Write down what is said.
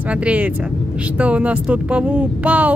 Смотрите, что у нас тут по.